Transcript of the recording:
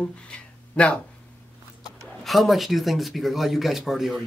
Now, how much do you think the speaker? Well, you guys probably already